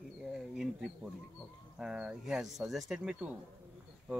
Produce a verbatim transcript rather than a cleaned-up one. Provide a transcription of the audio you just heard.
In drip only. He has suggested me to.